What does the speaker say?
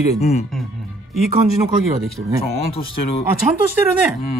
麗に。いい感じの影ができてるね。ちゃんとしてる。あ、ちゃんとしてるね。